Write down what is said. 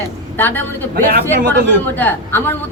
তাদের মনে মানে আপনার মতো লোক। আমার মতো।